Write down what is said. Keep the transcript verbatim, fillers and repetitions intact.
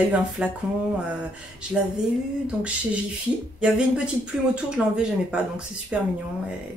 Eu un flacon, euh, je l'avais eu donc chez Gifi. Il y avait une petite plume autour, je l'ai enlevé, j'aimais pas, donc c'est super mignon. Et